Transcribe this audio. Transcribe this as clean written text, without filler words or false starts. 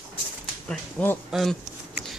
Alright, well,